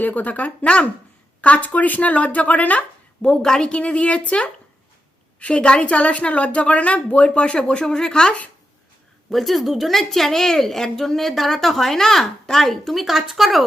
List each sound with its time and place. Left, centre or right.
0.0 s speech: left
3.2 s a woman's voice: centre
9.3 s speech: centre